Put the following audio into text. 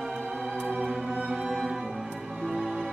(no speech)